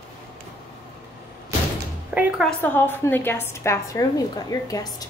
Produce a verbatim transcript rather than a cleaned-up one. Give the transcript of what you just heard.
Right across the hall from the guest bathroom, you've got your guest